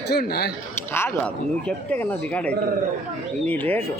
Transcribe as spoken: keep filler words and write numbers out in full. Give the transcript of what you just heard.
చూడండి. కాదు, నువ్వు చెప్తే కన్నా రికార్డ్ అవుతుంది నీ రేటు.